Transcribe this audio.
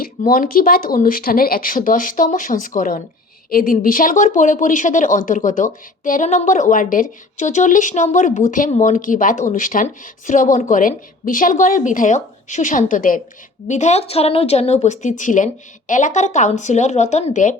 মন কি বাত অনুষ্ঠানের 110তম সংস্করণ। এদিন বিশালগড় পৌর পরিষদের অন্তর্গত 13 নম্বর ওয়ার্ডের 44 নম্বর বুথে মন কি বাত অনুষ্ঠান শ্রবণ করেন বিশালগড়ের বিধায়ক সুশান্ত দেব। বিধায়ক ছড়ানোর জন্য উপস্থিত ছিলেন এলাকার কাউন্সিলর রতন দেব।